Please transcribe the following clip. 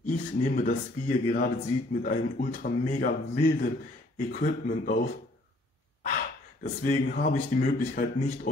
Ich nehme das, wie ihr gerade seht, mit einem ultra mega wilden Equipment auf. Deswegen habe ich die Möglichkeit nicht,